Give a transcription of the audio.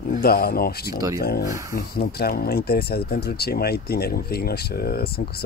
Da, nu știu, Victoria. Nu prea mă interesează. Pentru cei mai tineri un pic, nu știu, sunt cu